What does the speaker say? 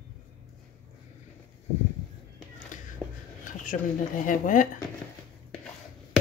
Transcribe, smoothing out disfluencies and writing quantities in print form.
خرجوا من الهواء.